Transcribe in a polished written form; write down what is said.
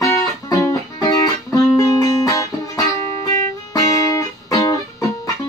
(no speech)